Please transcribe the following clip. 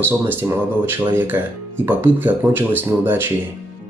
Способности молодого человека, и попытка окончилась неудачей.